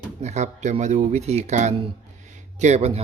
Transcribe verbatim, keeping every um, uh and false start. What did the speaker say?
นะครับ จะมาดูวิธีการ แก้ปัญหา